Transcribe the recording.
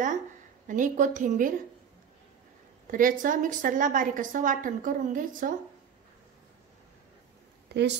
आणि कोथिंबीर. तर याचं मिक्सरला बारीक असं वाटण करून घ्यायचं. ते.